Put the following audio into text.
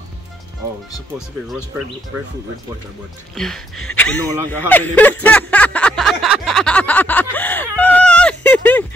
Oh, it's supposed to be roast breadfruit with butter, but we no longer have any butter.